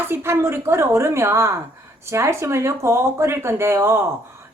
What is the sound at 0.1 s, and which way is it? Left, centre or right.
A woman's voice, right.